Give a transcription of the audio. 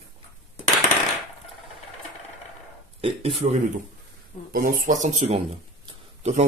Et effleurer le dos pendant 60 secondes. Donc là,